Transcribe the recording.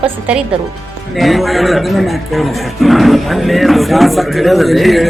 ಉಪಸ್ಥಿತರಿದ್ದರು. ನೀವು ಹೇಳಿದ್ದನ್ನು ನಾ ಕೇಳಬೇಕು. ಶಾಸಕರು ಎಲ್ಲಿ.